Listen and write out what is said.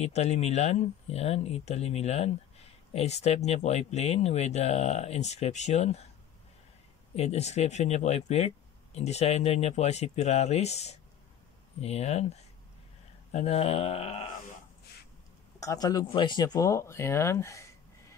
Italy Milan. Yan, Italy Milan. Edge type niya po ay plain with inscription. And inscription niya po ay Piert. Yung designer niya po ay si Ferraris. Ayan. Catalog price niya po, ayan.